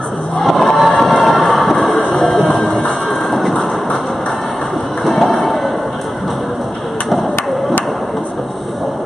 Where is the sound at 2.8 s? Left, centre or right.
Left.